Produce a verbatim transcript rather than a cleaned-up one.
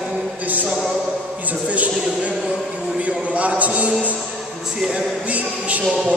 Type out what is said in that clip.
This summer, he's officially a member. He will be on a lot of teams. He's here every week. He show up on.